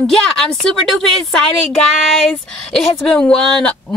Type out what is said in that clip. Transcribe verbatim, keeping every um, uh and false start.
Yeah, I'm super duper excited, guys. It has been one